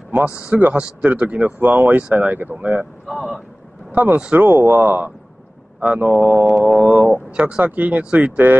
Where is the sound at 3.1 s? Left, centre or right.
Centre.